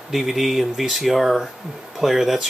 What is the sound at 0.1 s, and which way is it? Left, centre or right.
Speech, centre.